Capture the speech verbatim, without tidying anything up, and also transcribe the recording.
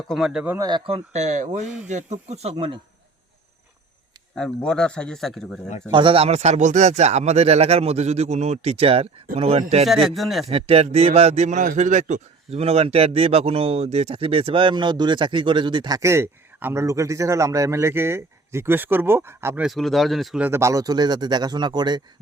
কুমার দেববর্মা এখন তে- ওই যে টুকু চকমনি বর্ডার সাইডে চাকরি করে একজন। অর্থাৎ আমরা স্যার বলতে চাচ্ছে, আমাদের এলাকার মধ্যে যদি কোনো টিচার মনে করেন টেট দিয়ে টিচার একজনই আছে। হ্যাঁ, টেট দিয়ে বা দিয়ে মনে করেন ফিরবে একটু, মনে করেন টেট দিয়ে বা কোনো দিয়ে চাকরি পেয়েছে বা এমনি দূরে চাকরি করে যদি থাকে, আমরা লোকাল টিচার হলে আমরা এমএলএ কে রিকোয়েস্ট করব আপনার স্কুলে দেওয়ার জন্য, স্কুলে যাতে ভালো চলে, যাতে দেখাশোনা করে।